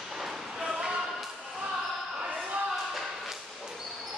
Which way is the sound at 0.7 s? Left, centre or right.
Centre.